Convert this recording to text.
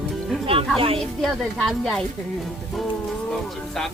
ชามใหญ่ นิดเดียวแต่ชามใหญ่ ลองชิมสาม